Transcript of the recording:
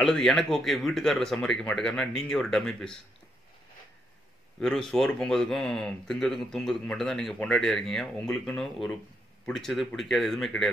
அல்லது எனக்கு ஓகே வீட்டுக்காரர் சம்பாதிக்க மாட்டேங்கிறாருன்னா நீங்கள் ஒரு டம்மி பீஸ். வெறும் சோறு பொங்கதுக்கும் திங்கிறதுக்கும் தூங்குறதுக்கும் மட்டும்தான் நீங்கள் பொண்டாட்டியாக இருக்கீங்க. உங்களுக்குன்னு ஒரு பிடிச்சது பிடிக்காத எதுவுமே கிடையாது.